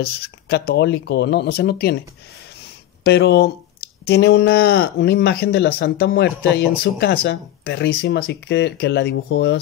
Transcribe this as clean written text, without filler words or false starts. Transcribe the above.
Es católico, no, no sé, no tiene. Pero tiene una imagen de la Santa Muerte ahí en su casa, perrísima, así que la dibujó.